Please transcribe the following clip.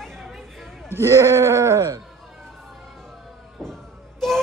Yeah.